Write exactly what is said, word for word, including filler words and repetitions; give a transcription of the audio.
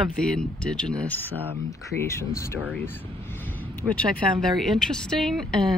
Of the indigenous um, creation stories, which I found very interesting. And